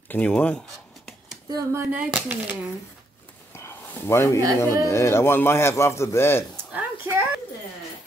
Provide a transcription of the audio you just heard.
Can you what? My knife's in there. Why are we eating on the bed? I want my half off the bed. I don't care.